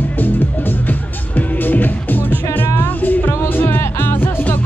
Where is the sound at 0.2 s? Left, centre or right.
Left.